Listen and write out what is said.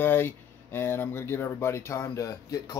And I'm going to give everybody time to get caught.